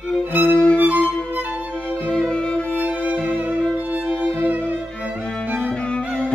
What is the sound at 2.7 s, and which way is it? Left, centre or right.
Music, right.